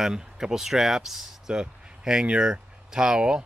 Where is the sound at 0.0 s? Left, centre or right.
Centre.